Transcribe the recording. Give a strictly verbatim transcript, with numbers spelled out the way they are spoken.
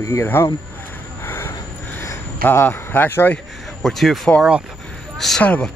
We can get home. Uh, actually, we're too far up. Son of a